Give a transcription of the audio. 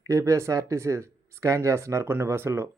APSRTC scan చేస్తున్నారు కొన్ని బస్సుల్లో.